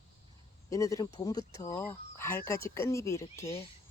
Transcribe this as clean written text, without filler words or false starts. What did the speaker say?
얘네들은 봄부터 가을까지 꽃잎이 이렇게.